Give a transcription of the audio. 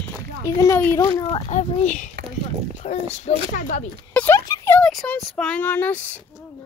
Even though you don't know every part of this place. Go beside Bubby. Don't you feel like someone's spying on us?